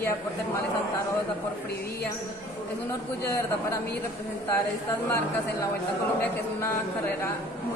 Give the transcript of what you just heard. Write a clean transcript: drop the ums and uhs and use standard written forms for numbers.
Por Termales Santa Rosa, por Frivía. Es un orgullo de verdad para mí representar estas marcas en la Vuelta a Colombia, que es una carrera muy